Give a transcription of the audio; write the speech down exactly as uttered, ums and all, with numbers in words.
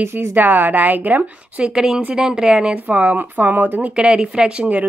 This is the diagram. So ఇక్కడ incident ray అనేది form form అవుతుంది, ఇక్కడ రిఫ్రాక్షన్ జరుగుతుంది.